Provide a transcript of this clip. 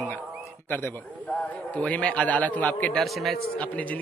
कर देबो। तो वही मैं अदालत हूँ, आपके डर से मैं अपनी जिंदगी।